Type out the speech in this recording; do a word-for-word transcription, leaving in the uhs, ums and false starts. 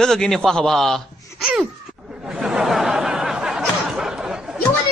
哥哥给你画好不好？嗯。你画的。